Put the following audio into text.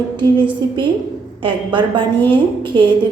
একটি রেসিপি একবার বানিয়ে খেয়ে।